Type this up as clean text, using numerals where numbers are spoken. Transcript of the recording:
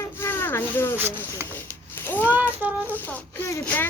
팔만 만들어도 해주고. 우와, 떨어졌어. 큐리.